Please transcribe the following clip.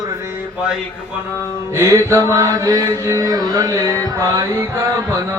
उरले पाईकपण. येथ माझे जी उरले पाईकपण.